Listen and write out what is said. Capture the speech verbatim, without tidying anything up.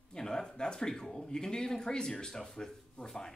You know, that, that's pretty cool. You can do even crazier stuff with refine.